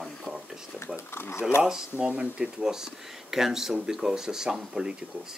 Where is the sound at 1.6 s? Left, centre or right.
Centre.